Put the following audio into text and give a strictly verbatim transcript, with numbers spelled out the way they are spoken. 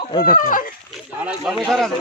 এই দেখো।